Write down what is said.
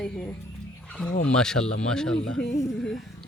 ও মাশাল্লাহ মাশাল্লাহ।